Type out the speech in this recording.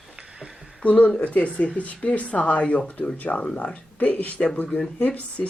Bunun ötesi hiçbir saha yoktur canlar. Ve işte bugün hepsi.